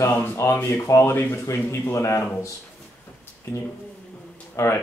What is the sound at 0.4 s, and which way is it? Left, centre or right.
Speech, left.